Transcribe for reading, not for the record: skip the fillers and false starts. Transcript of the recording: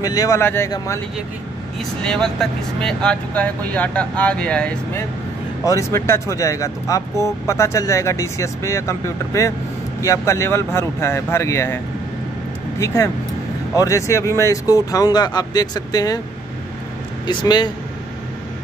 Level आ जाएगा। मान लीजिए कि इस लेवल तक इसमें आ चुका है, कोई आटा आ गया है इसमें और इसमें टच हो जाएगा, तो आपको पता चल जाएगा DCS पे या कंप्यूटर पे कि आपका लेवल भर उठा है, भर गया है, ठीक है। और जैसे अभी मैं इसको उठाऊंगा, आप देख सकते हैं इसमें।